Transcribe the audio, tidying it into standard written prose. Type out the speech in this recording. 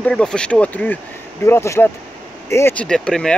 Å forstå at du rett og slett er ikke deprimert.